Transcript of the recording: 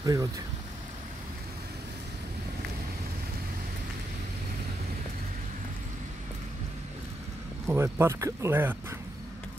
Prirodi. Ovo je park Leap.